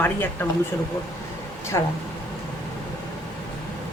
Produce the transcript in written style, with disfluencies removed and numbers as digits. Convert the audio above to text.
বাড়ি একটা মানুষের ওপর ছাড়া।